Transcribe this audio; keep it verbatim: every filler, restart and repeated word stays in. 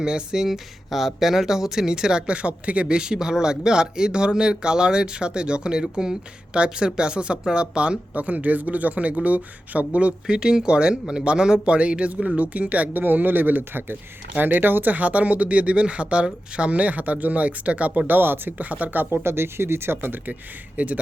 Matching প্যানেলটা হচ্ছে নিচে রাখলে সব থেকে বেশি ভালো লাগবে। আর এই ধরনের কালারের সাথে যখন এরকম টাইপসের প্যাসেস আপনারা পান, তখন ড্রেসগুলো যখন এগুলো সবগুলো ফিটিং করেন, মানে বানানোর পরে এই ড্রেসগুলো লুকিংটা একদম অন্য লেভেলে থাকে। অ্যান্ড এটা হচ্ছে হাতার মধ্যে দিয়ে দিবেন, হাতার সামনে হাতার জন্য এক্সট্রা কাপড় দেওয়া আছে। একটু হাতার কাপড়টা দেখিয়ে দিচ্ছি আপনাদেরকে, এই যে।